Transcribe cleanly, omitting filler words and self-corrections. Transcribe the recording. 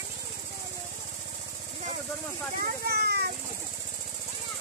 Tabii durma sakin.